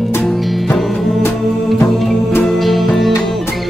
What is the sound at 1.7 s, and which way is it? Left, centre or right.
Music, centre.